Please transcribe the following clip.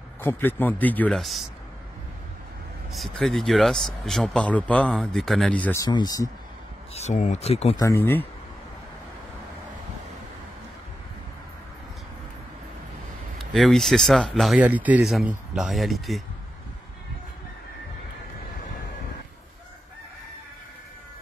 Complètement dégueulasse. C'est très dégueulasse. J'en parle pas, hein, des canalisations ici qui sont très contaminées. Et oui, c'est ça, la réalité, les amis, la réalité.